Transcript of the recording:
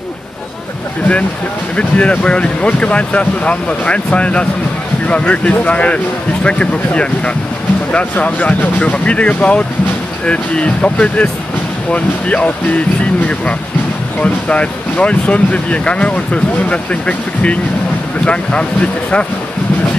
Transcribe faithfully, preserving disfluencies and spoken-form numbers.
Wir sind Mitglieder der bäuerlichen Notgemeinschaft und haben was einfallen lassen, wie man möglichst lange die Strecke blockieren kann. Und dazu haben wir eine Pyramide gebaut, die doppelt ist und die auf die Schienen gebracht. Und seit neun Stunden sind die in Gange und versuchen, das Ding wegzukriegen. Und bislang haben sie es nicht geschafft.